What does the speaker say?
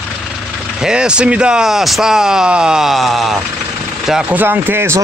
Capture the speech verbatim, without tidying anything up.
됐습니다. 스탑. 자, 그 상태에서.